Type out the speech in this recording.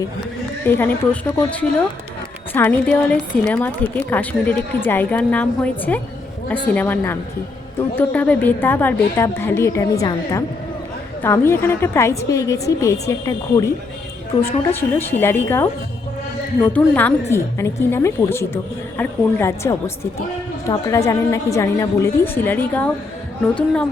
তো এখানে প্রশ্ন করছিল সানি দেওলের সিনেমা থেকে কাশ্মীরের একটি জায়গার নাম হয়েছে আর সিনেমার নাম কি? তো উত্তরটা হবে বেতাব আর বেতাব ভ্যালি, এটা আমি জানতাম। তো আমি এখানে একটা প্রাইজ পেয়ে গেছি, পেয়েছি একটা ঘড়ি। প্রশ্নটা ছিল সিলারিগাঁও নতুন নাম কি, মানে কী নামে পরিচিত আর কোন রাজ্যে অবস্থিত। তো আপনারা জানেন নাকি জানি না, বলে দিই, সিলারিগাঁও নতুন নাম।